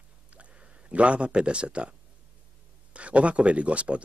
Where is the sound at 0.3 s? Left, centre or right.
Right.